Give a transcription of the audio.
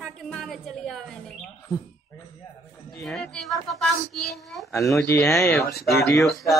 के मांगे चली आवे ने। देवर का काम किए हैं। अन्नू जी हैं, ये वीडियो।